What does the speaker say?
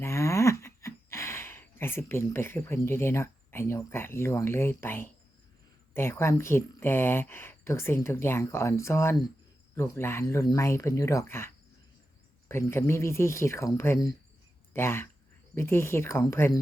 นะ ก็สิเป็นไปคือเพิ่นอยู่เดะเนาะ อายุก็ล่วงเลยไป แต่ความคิดแต่ทุกสิ่งทุกอย่างก็ออนซอนลูกหลานรุ่นใหม่เพิ่นอยู่ดอกค่ะ เพิ่นก็มีวิธีคิดของเพิ่นจ้ะ วิธีคิดของเพิ่น